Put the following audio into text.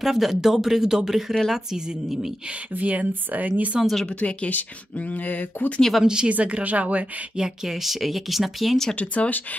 Naprawdę dobrych, dobrych relacji z innymi. Więc nie sądzę, żeby tu jakieś kłótnie Wam dzisiaj zagrażały, jakieś napięcia czy coś.